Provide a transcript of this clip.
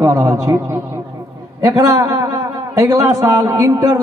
कऽ रहल छी। एकरा अगिला साल इंटर।